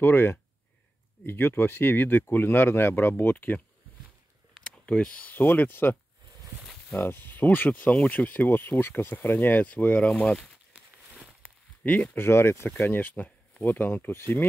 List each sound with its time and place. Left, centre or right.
0.0 s speech: left
4.6 s speech: left
5.3 s speech: left
7.0 s speech: left
7.7 s speech: left
11.8 s speech: left
12.2 s speech: left
12.8 s speech: left
13.1 s a sound: left
13.7 s speech: left